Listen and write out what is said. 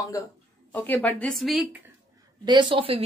Okay, but this week, days of a